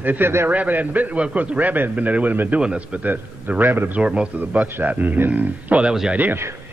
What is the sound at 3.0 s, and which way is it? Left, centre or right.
Speech, right.